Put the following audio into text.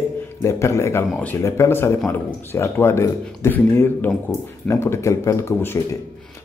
Les perles également aussi. Les perles, ça dépend de vous. C'est à toi de définir donc n'importe quelle perle que vous souhaitez.